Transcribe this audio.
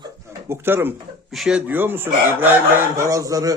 Muhtarım, bir şey diyor musun? İbrahim Bey'in horozları.